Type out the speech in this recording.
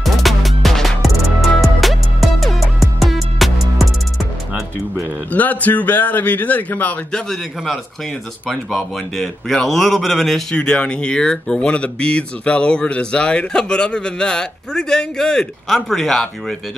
Not too bad. Not too bad. I mean, it didn't come out, it definitely didn't come out as clean as the SpongeBob one did. We got a little bit of an issue down here where one of the beads fell over to the side. But other than that, pretty dang good. I'm pretty happy with it.